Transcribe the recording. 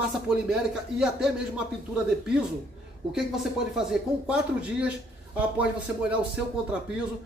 Massa polimérica e até mesmo uma pintura de piso. O que que você pode fazer com 4 dias após você molhar o seu contrapiso?